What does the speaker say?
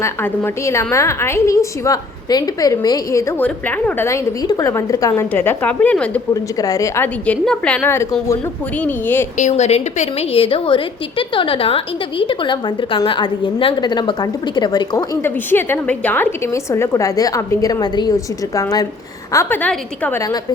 அது மட்டும் இல்லாமல் ஐலியும் சிவா ரெண்டு பேருமே ஏதோ ஒரு பிளானோட தான் இந்த வீட்டுக்குள்ளே வந்திருக்காங்கன்றத கபிலன் வந்து புரிஞ்சுக்கிறாரு. அது என்ன பிளானாக இருக்கும் ஒன்றும் புரியலையே. இவங்க ரெண்டு பேருமே ஏதோ ஒரு திட்டத்தோட தான் இந்த வீட்டுக்குள்ளே வந்திருக்காங்க. அது என்னங்கிறத நம்ம கண்டுபிடிக்கிற வரைக்கும் இந்த விஷயத்தை நம்ம யார்கிட்டயுமே சொல்லக்கூடாது அப்படிங்கிற மாதிரி யோசிச்சுட்டு இருக்காங்க. அப்போ தான் ரித்திகா வராங்க.